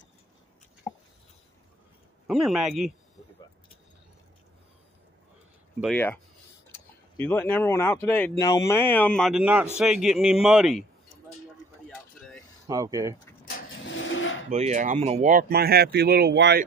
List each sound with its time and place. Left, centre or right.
2.2 s a man's voice: centre
5.8 s a man's voice: centre
7.2 s a man's voice: centre
12.6 s speech: centre
14.0 s a sound: left
14.5 s speech: right